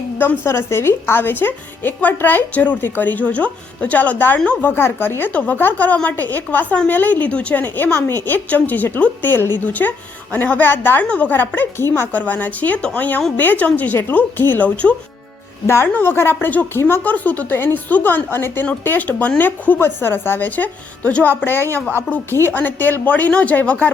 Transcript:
એકદમ સરસ એવી આવે છે. એકવાર ટ્રાય જરૂરથી કરી જોજો. તો ચાલો, દાળનો વઘાર કરીએ. તો વઘાર કરવા માટે એક વાસણ મેં લઈ લીધું છે અને એમાં મેં 1 ચમચી જેટલું તેલ લીધું છે. અને હવે આ દાળનો વઘાર આપણે ઘીમાં કરવાના છીએ. તો અહીંયા હું 2 ચમચી જેટલું ઘી લઉં છું. દાળનો વઘાર આપણે જો ઘીમાં કરશું તો એની સુગંધ અને તેનો ટેસ્ટ બંને ખૂબ જ સરસ આવે છે. તો જો આપણે અહીંયા આપણું ઘી અને તેલ બળી ન જાય વઘાર.